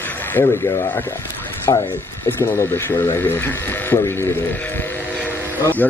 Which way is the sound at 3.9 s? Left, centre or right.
Left.